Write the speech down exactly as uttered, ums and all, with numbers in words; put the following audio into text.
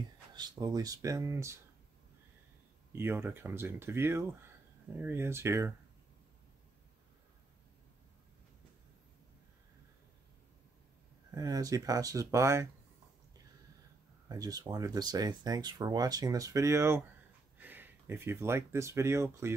Slowly spins. Yoda comes into view. There he is here. As he passes by, I just wanted to say thanks for watching this video. If you've liked this video, please